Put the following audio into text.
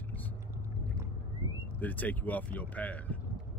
Did it take you off of your path?